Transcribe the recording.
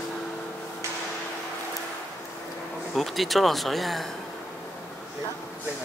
跌咗落水啊！